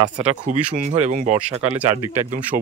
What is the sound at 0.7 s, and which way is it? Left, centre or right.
Speech, right.